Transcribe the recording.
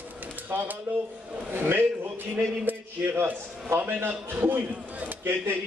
Խաղալով մեր հոգիների մեջ եղած ամենաթույլ կետերի։